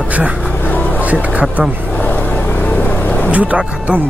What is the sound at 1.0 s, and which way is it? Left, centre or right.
Speech, right.